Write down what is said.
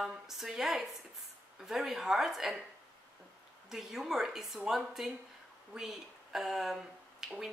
So yeah, it's very hard, and the humor is one thing we